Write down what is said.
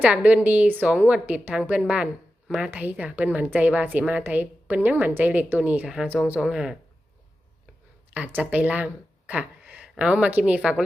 จากเดินดีสองงวดติดทางเพื่อนบ้าน มาไทยค่ะ เพิ่นมั่นใจว่าสิมาไทย เพิ่นยังมั่นใจเลขตัวนี้ค่ะ 5225 อาจจะไปล่างค่ะ เอามาคลิปนี้ฝากกด